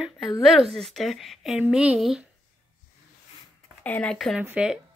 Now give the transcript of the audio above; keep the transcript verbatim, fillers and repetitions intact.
My little sister, and me. And I couldn't fit.